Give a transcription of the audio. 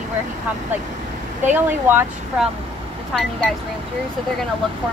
Where he comes, like, they only watched from the time you guys ran through, so they're gonna look for